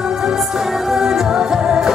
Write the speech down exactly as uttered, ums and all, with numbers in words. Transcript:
Something's coming over.